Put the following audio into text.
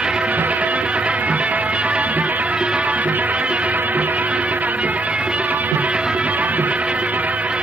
(no speech)